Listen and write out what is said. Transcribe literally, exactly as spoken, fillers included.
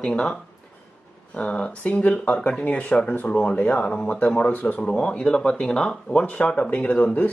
பார்த்தீங்கன்னா single R continuous ஷாட்னு சொல்லுவோம் இல்லையா, நம்ம மற்ற மாடல்ஸில் சொல்லுவோம். இதில் பார்த்தீங்கன்னா ஒன் ஷாட் அப்படிங்கிறது வந்து.